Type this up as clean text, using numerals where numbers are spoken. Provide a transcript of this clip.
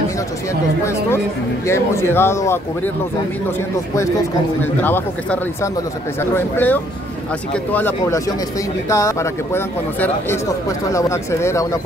1.800 puestos, ya hemos llegado a cubrir los 2.200 puestos con el trabajo que está realizando los especialistas de empleo, así que toda la población está invitada para que puedan conocer estos puestos laborales, acceder a una.